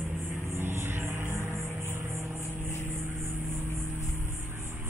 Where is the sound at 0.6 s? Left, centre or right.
Right.